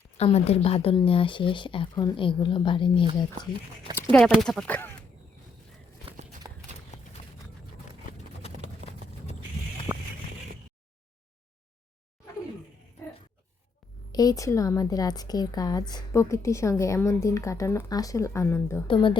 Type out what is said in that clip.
আমাদের বাদল নেওয়া শেষ, এখন এগুলো বাড়ি নিয়ে যাচ্ছি। Gaya pani chapak. এই ছিল আমাদের আজকের কাজ। প্রকৃতির সঙ্গে এমন দিন কাটানো আসল আনন্দ। তোমাদের।